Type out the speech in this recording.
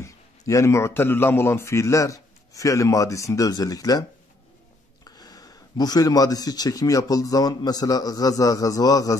Yani mu'tellü lam olan fiiller fiil madisinde özellikle. Bu fiil madisi çekimi yapıldığı zaman mesela gaza, gazva,